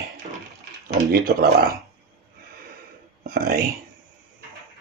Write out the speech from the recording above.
Honguito clavado. Ahí.